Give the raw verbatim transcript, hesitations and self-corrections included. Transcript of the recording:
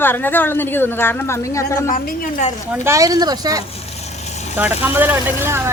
പറഞ്ഞതേ ഉള്ളെന്ന് എനിക്ക് തോന്നുന്നു. കാരണം പമ്പിങ് അത്ര പമ്പിങ് ഉണ്ടായിരുന്നു. ഉണ്ടായിരുന്നു. പക്ഷേ തുടക്കം മുതൽ ഉണ്ടെങ്കിലും.